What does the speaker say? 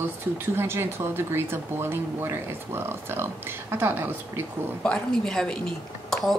To 212 degrees of boiling water as well. So I thought that was pretty cool. But I don't even have any